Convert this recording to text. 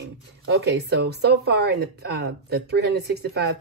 Okay, so far in the 365